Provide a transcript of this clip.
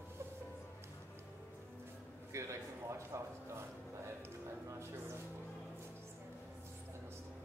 Good, I can watch how it's done, but I'm not sure what I'm doing.